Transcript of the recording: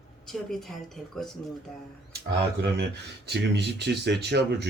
취업이 잘 될 것입니다. 아, 그러면 지금 27세 취업을